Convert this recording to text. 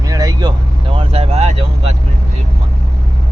મેળ આવી ગયો. ચૌહાણ સાહેબ આ જમ્મુ કાશ્મીર ટ્રીપમાં.